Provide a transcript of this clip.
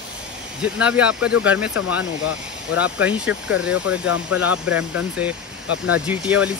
जितना भी आपका जो घर में सामान होगा और आप कहीं शिफ्ट कर रहे हो, फॉर एग्जांपल आप ब्रैम्पटन से अपना GTA वाली